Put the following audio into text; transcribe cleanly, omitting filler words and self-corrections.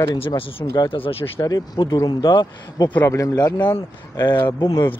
İnciməsin Sumqayıt azarkeşləri bu durumda, bu problemlərlə, bu mövzu.